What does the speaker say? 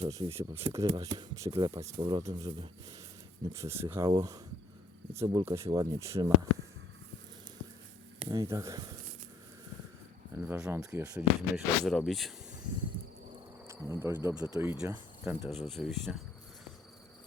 Oczywiście poprzykrywać, przyklepać z powrotem, żeby nie przesychało. I cebulka się ładnie trzyma. No i tak dwa rządki jeszcze dziś myślę zrobić. No dość dobrze to idzie. Ten też oczywiście.